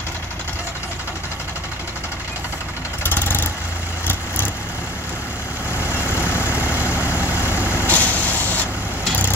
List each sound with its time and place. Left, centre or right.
3.0 s vehicle: left
6.2 s vehicle: left
7.9 s vehicle: left